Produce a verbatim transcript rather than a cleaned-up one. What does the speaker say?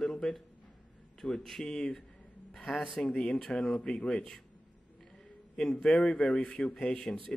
Little bit to achieve passing the internal oblique ridge. In very, very few patients, it